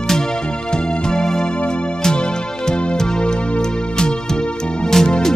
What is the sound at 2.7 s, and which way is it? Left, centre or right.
Music, centre.